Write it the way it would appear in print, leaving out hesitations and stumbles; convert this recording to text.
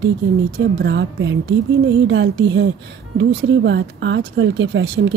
के नीचे ब्रा पैंटी भी नहीं डालती हैं। दूसरी बात, आजकल के फैशन के।